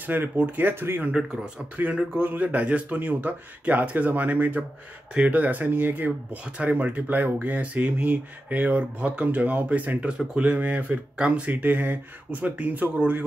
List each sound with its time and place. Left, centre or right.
0.0 s speech: right
1.1 s speech: centre
1.8 s speech: right
11.5 s speech: right